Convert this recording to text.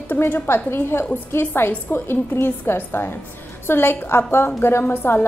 में जो पथरी है उसकी साइज़ को इंक्रीज़ करता है। सो लाइक आपका गरम मसाला।